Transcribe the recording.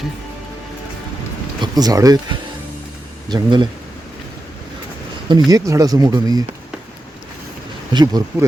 फक्त झाडं आहेत, जंगल आहे आणि एक झाड असं मोठं नाही आहे, अशी भरपूर.